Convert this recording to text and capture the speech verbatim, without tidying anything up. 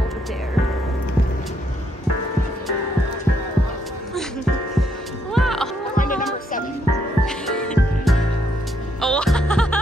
Over there. Wow. We're going to number seven. Oh.